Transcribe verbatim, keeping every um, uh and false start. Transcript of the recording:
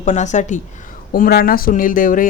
संगोपनासाठी उमराणा सुनील देवरे.